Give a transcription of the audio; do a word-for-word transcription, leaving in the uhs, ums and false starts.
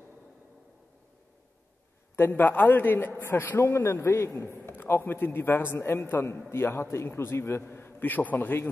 Denn bei all den verschlungenen Wegen, auch mit den diversen Ämtern, die er hatte, inklusive Bischof von Regensburg,